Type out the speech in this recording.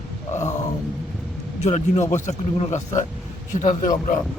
জরাজীর্ণ অবস্থা কোনো কোনো রাস্তায়, সেটাতেও আমরা।